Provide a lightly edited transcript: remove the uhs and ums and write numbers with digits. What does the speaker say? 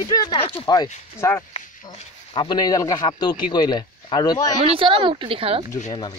হয় ছাৰ, আপুনি এতিয়ালৈকে সাপটো কি কৰিলে আৰু? মুনিচৰৰ মুখটো দেখালক। জোৰে নালাগে।